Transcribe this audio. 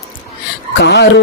Car.